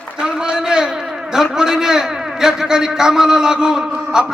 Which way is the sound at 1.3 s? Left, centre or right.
Centre.